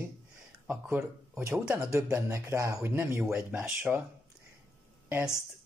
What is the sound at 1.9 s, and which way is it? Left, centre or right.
Speech, right.